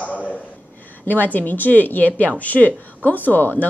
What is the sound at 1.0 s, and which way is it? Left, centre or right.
A woman's voice, left.